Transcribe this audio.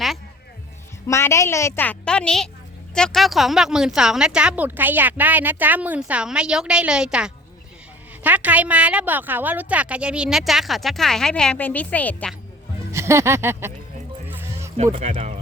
นะ มาได้เลยจ้ะต้นนี้เจ้าของบอก12,000นะจ๊ะบุตรใครอยากได้นะจ๊ะ12,000มายกได้เลยจ้ะ ถ้าใครมาแล้วบอกเขาว่ารู้จักกับยายพินนะจ๊ะเขาจะขายให้แพงเป็นพิเศษจ้ะ บุตร ประกายดาว.